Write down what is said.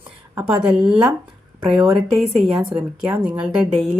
അപ്പോൾ അതെല്ലാം പ്രയോറിറ്റൈസ് ചെയ്യാൻ ശ്രമിക്കുക. നിങ്ങളുടെ ഡെയിലി.